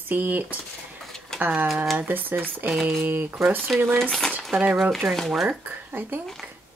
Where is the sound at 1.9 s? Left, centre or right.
Right.